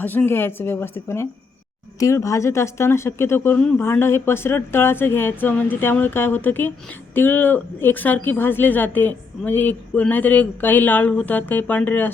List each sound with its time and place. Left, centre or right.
0.0 s speech: left
2.0 s speech: left